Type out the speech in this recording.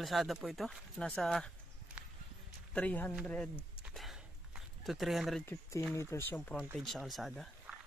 Kalsada po ito. Nasa 300 to 350 meters yung frontage sa kalsada.